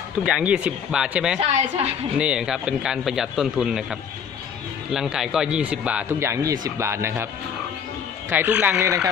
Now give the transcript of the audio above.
ทุกอย่าง 20 บาทใช่ไหม ใช่ใช่ นี่ครับเป็นการประหยัดต้นทุนนะครับ รังไข่ก็ 20 บาท ทุกอย่าง 20 บาทนะครับ ไข่ทุกรังเลยนะครับ